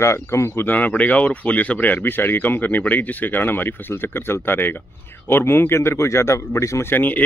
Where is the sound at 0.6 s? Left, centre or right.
Left.